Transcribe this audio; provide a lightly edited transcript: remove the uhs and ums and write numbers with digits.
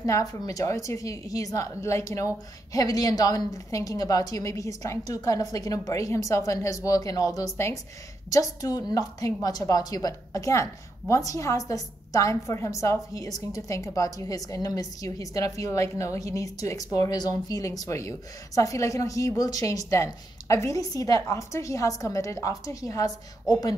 Now, for majority of you, he's not like, heavily and dominantly thinking about you. Maybe he's trying to kind of like, bury himself in his work and all those things, just to not think much about you. But again, once he has this time for himself, he is going to think about you. He's going to miss you. He's going to feel like, no, he needs to explore his own feelings for you. So I feel like, he will change then. I really see that after he has committed, after he has opened